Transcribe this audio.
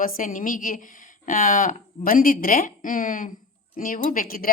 ಭರವಸೆ ನಿಮಗೆ ಬಂದಿದ್ದರೆ ನೀವು ಬೇಕಿದ್ದರೆ.